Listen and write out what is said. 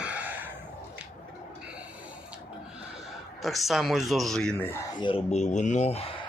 Так само і з ожини я робив вино.